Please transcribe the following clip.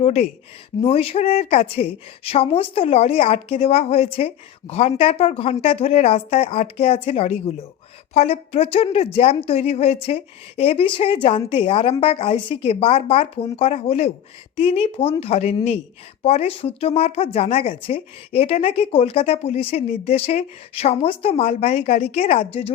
রোডে নৈশরের কাছে সমস্ত লরি আটকে দেওয়া হয়েছে। ঘন্টার পর ঘন্টা ধরে রাস্তায় আটকে আছে লরিগুলো, ফলে প্রচণ্ড জ্যাম তৈরি হয়েছে। এ বিষয়ে জানতে আরামবাগ আইসিকে বারবার ফোন করা হলেও তিনি ফোন ধরেননি। পরে সূত্র মারফত জানা গেছে, এটা নাকি কলকাতা পুলিশের নির্দেশে সমস্ত মালবাহী গাড়িকে রাজ্য।